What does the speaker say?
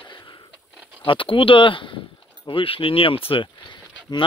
Откуда вышли немцы на